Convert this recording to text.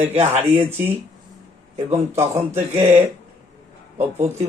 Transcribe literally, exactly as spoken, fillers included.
থেকে হারিয়েছি এবং তখন থেকে ও প্রতি।